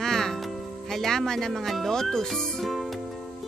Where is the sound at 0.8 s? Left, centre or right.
Centre.